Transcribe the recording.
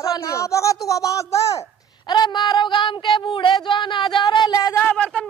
अरे ना बगा, तू आवाज दे। अरे मारो गांव के बूढ़े जवान आ जाओ रे, ले जाओ बर्तन।